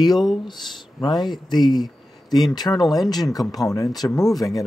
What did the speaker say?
Wheels, right? The internal engine components are moving at